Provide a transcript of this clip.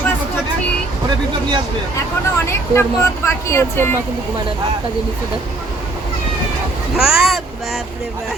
করছি। ওরে বিপ্লব নিয়ে আসবে। এখনো অনেকটা পথ বাকি আছে। তোর মা কিন্তু ঘুমায় না, ভাতটা যে নিচে দেখ। বাপ রে বাপ।